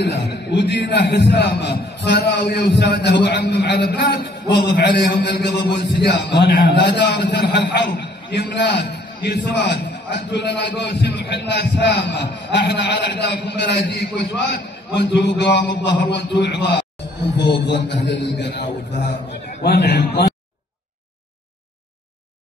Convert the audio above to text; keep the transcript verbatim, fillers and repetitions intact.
ودينا حسامه، خلاويه وساده وعمم على بنات، وضف عليهم القضب وانسجامه. لا دار ترحل الحرب يمناك يسراك، أنتم لنا قوس وحنا سامة، إحنا على اعداكم بلاجيك واشواك، وأنتم قوام الظهر وأنتم عظام، وفوق ظن أهل القناة والفهامه. ونعم.